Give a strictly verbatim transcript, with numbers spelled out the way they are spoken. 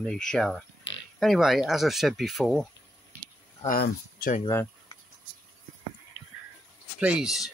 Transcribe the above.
The shower. Anyway, as I've said before, um, turn you around. Please.